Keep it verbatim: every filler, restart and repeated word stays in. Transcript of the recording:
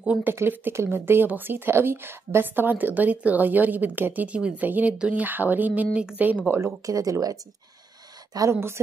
تكون تكلفتك المادية بسيطة قوي، بس طبعا تقدري تغيري وتجددي وتزيني الدنيا حوالين منك زي ما بقول لكم كده دلوقتي. تعالوا نبص.